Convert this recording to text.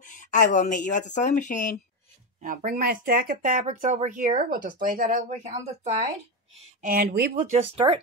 I will meet you at the sewing machine. Now bring my stack of fabrics over here. We'll just lay that over here on the side. And we will just start.